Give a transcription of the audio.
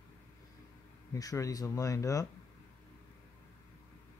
Make sure these are lined up.